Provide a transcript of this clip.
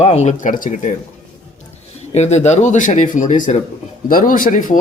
அவங்களுக்கு கிடச்சிக்கிட்டே இருக்கும். இது தரூது ஷரீஃபினுடைய சிறப்பு. தரூது ஷரீஃப்.